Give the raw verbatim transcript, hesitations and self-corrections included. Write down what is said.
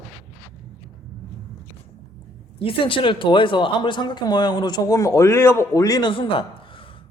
이 센티미터를 더해서 아무리 삼각형 모양으로 조금 올려, 올리는 순간.